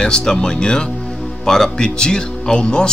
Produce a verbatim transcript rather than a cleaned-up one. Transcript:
Esta manhã para pedir ao nosso